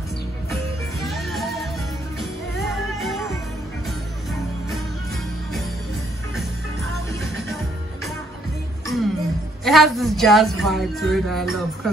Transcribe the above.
It has this jazz vibe to it that I love.